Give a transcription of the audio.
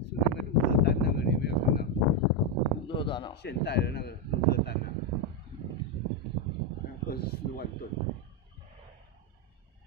是那个鹿特丹那个，你没有看到？鹿特丹哦。现代的那个鹿特丹啊，24万吨。